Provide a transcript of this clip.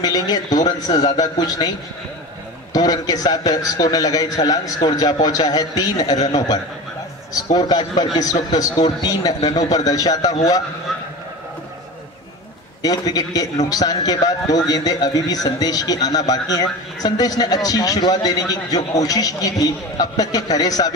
मिलेंगे। 2 रन से ज्यादा कुछ नहीं। 2 रन के साथ स्कोर ने लगाई छलांग। स्कोर जा पहुंचा है 3 रनों पर। स्कोर कार्ड पर इस वक्त स्कोर 3 रनों पर दर्शाता हुआ। एक विकेट के नुकसान के बाद 2 गेंदें अभी भी संदेश की आना बाकी हैं। संदेश ने अच्छी शुरुआत देने की जो कोशिश की थी, अब तक के खरे साबित।